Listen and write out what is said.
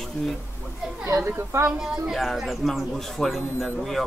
To it. Yeah, little farms too. Yeah, got mangoes falling in that way up.